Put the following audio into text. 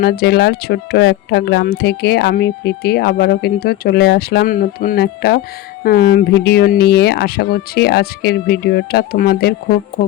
জেলার ছোট্ট একটা গ্রাম থেকে আমি প্রীতি আবারও কিন্তু চলে আসলাম নতুন একটা ভিডিও নিয়ে। আশা করছি আজকের ভিডিওটা তোমাদের খুব খুব